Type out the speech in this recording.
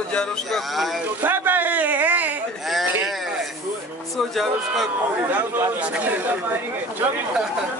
Soja anosvika kure. Bye bye. Soja anosvika kure.